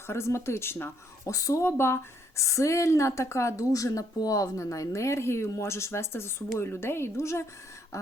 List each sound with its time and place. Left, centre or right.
0.1 s speech: left